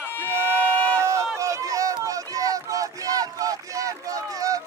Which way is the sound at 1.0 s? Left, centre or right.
Right.